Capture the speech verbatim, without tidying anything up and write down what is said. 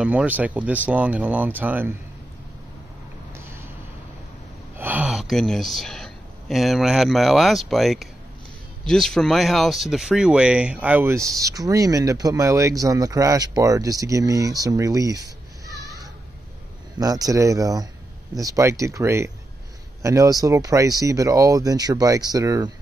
A motorcycle this long in a long time. Oh, goodness. And when I had my last bike, just from my house to the freeway, I was screaming to put my legs on the crash bar just to give me some relief. Not today, though. This bike did great. I know it's a little pricey, but all adventure bikes that are